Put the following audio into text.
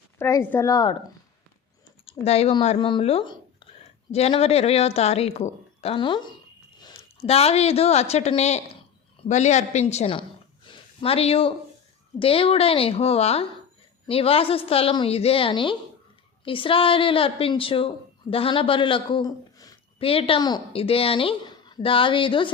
Praise the Lord. దైవ మర్మములు, జనవరి 20వ తారీఖు. అను దావీదు అచ్చటనే బలి అర్పించెను. మరియు దేవుడైన యెహోవా నివాస స్థలము ఇదే అని, ఇశ్రాయేలీయులు అర్పించు దహన బలులకు పీఠము ఇదే అని దావీదు.